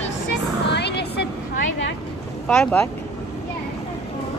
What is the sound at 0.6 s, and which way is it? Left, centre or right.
Music, left.